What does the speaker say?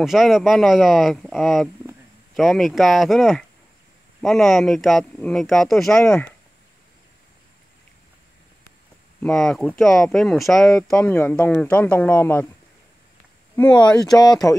Saib no pab no yog cov Meskas xwb na. Pab no Meskas tuaj saib na. Mas kuv coj peb mus saib tsob me nyuam ntoo, tsob ntoo no mas muaj ib tsob thaum.